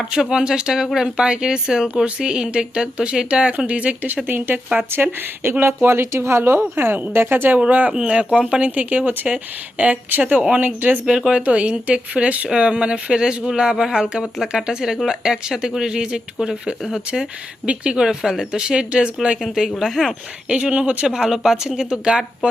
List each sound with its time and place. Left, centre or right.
0.1 s speech: centre; by 4.3 s right
4.3 s speech: right
7.7 s speech: right
7.9 s speech: right
11.0 s speech: centre
18.0 s speech: centre
19.4 s speech: centre
20.5 s speech: right